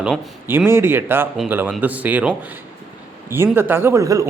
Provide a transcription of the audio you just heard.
இமீடியட்டாக உங்களை வந்து சேரும். இந்த தகவல்கள்.